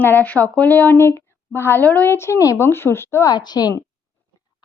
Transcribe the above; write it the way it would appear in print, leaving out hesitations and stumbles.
আপনারা সকলে অনেক ভালো রয়েছেন এবং সুস্থ আছেন।